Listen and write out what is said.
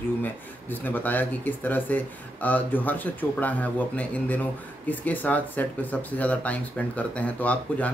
में, जिसने बताया कि किस तरह से जो हर्षद चोपड़ा हैं वो अपने इन दिनों किसके साथ सेट पे सबसे ज़्यादा टाइम स्पेंड करते हैं। तो आपको जान।